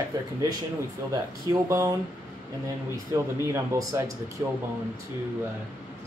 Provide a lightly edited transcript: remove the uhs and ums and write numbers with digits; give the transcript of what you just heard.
Check their condition. We feel that keel bone, and then we feel the meat on both sides of the keel bone to